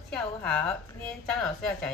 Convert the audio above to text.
下午好，今天张老师要讲。